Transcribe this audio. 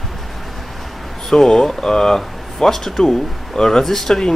So first to register in